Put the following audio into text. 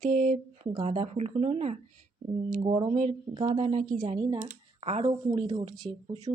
গাঁদা ফুলগুলো না, গরমের গাঁদা নাকি জানি না, আরও কুঁড়ি ধরছে প্রচুর।